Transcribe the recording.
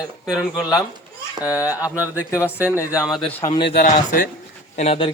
প্রেরণ করলাম। আপনারা দেখতে পাচ্ছেন এই যে আমাদের সামনে যারা আছে এনাদের।